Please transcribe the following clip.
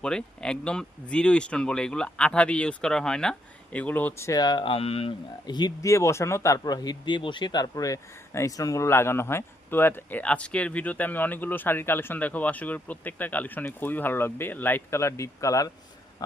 উপরে একদম zero stone বলে, এগুলো আঠা দিয়ে ইউজ করা হয় না, এগুলো হচ্ছে হিট দিয়ে বসানো, তারপর হিট দিয়ে বসিয়ে তারপরে স্টোনগুলো লাগানো হয়। তো আজকের ভিডিওতে আমি অনেকগুলো শাড়ির কালেকশন দেখাবো, আশা করি প্রত্যেকটা কালেকশনই খুবই ভালো লাগবে। Light colour, deep colour.